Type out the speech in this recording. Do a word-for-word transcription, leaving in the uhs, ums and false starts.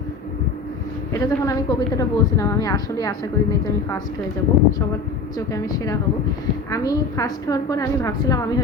এটা যখন আমি কবিতাটা বলছিলাম, আমি আসলে আশা করি নাই যে আমি ফার্স্ট হয়ে যাব, সবার চোখে আমি সেরা হব। আমি ফার্স্ট হওয়ার পরে আমি ভাবছিলাম আমি।